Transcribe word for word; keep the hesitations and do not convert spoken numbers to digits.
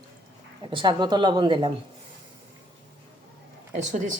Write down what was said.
একটু স্বাদ মতো লবণ দিলাম। এই সুজি।